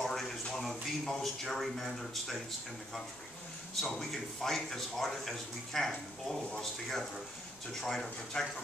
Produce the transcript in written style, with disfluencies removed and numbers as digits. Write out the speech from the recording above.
Florida is one of the most gerrymandered states in the country. So we can fight as hard as we can, all of us together, to try to protect the